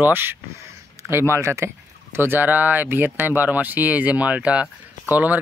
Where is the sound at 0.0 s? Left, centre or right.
Right.